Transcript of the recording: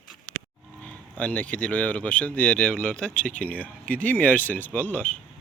Anne kediyle o yavru başladı. Diğer yavrular da çekiniyor. Gideyim yersiniz ballar.